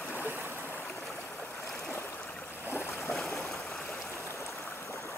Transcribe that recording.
(no speech)